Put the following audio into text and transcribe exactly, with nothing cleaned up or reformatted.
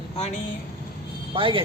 आणि पाय घ्यायचे.